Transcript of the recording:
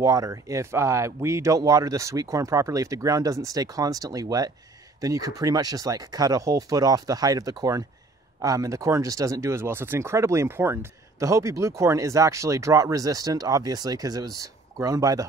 Water. If we don't water the sweet corn properly, if the ground doesn't stay constantly wet, then you could pretty much just like cut a whole foot off the height of the corn, and the corn just doesn't do as well. So it's incredibly important. The Hopi blue corn is actually drought resistant, obviously, because it was grown by the